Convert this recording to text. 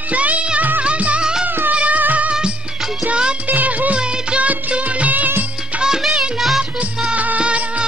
सैया हमारा, जाते हुए जो तूने हमें ना पुकारा।